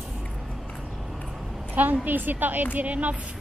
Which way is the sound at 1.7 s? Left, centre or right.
Right.